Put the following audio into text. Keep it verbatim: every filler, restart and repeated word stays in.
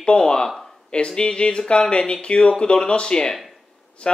本はエスディージーズ関連にきゅうおくドルの支援。